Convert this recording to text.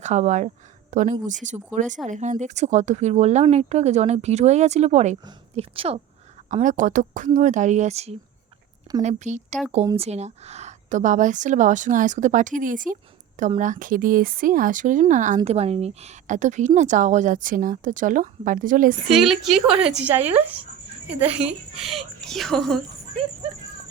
খাবার। তো অনেক বুঝিয়ে চুপ করেছে। আর এখানে দেখছো কত ভিড়, বললাম না একটু আগে যে অনেক ভিড় হয়ে গেছিলো পরে, দেখছো আমরা কতক্ষণ ধরে দাঁড়িয়ে আছি, মানে ভিড়টা আর কমছে না। তো বাবা এসেছিলো, বাবার সঙ্গে আয়ুষ করতে পাঠিয়ে দিয়েছি। তো আমরা খেয়ে দিয়ে এসেছি, আয়ুষের জন্য আনতে পারিনি, এত ভিড় না যাওয়াও যাচ্ছে না। তো চলো বাড়িতে চলে এসেছি। এগুলো কি করেছিস আয়ুষ? এ দেখি কি অবস্থা।